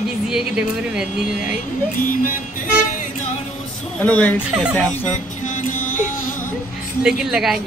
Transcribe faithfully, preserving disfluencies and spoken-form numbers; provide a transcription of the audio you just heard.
Busy है कि देखो मेरी मेहंदी नहीं लगाई। हेलो गाइस, कैसे हैं आप सब? लेकिन लगाएंगे।